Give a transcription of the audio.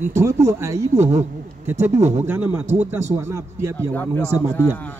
Ntoma bi wɔ ayi bi wɔ hɔ, kɛtɛ bi wɔ hɔ, Ghana mat woda so a na abeabea w'ano ho sɛ mabea.